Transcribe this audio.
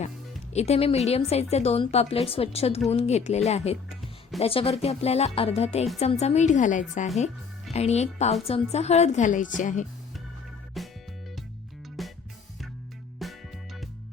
इथे मी मीडियम साईजचे 2 पापलेट स्वच्छ धुवून घेतलेले आहेत. त्याच्यावरती आपल्याला अर्धा ते 1 चमचा मीठ घालायचं आहे आणि एक पाव चमचा हळद घालायची आहे.